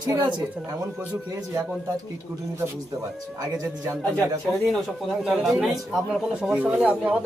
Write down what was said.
ঠিক আছে, এমন কচু খেয়েছি এখন তার কিটকুটুনিটা বুঝতে পারছি। আগে যদি জানতাম এরকম। ছেড়ে দিন, ওসব কথা বলে লাভ নেই। আপনার কোনো সমস্যা হলে আপনি আমাদের।